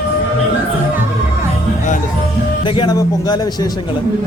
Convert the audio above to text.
ഇതൊക്കെയാണ് അപ്പോൾ പൊങ്കാല വിശേഷങ്ങൾ.